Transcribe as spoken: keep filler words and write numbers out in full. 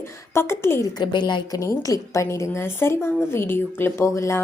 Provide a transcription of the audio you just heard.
பக்கத்தில் இருக்கிற பெல் ஐக்கனையும் கிளிக் பண்ணிடுங்க. சரி வாங்க வீடியோக்குள்ளே போகலாம்.